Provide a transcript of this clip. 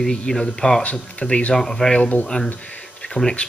You know, the parts for these aren't available and it's becoming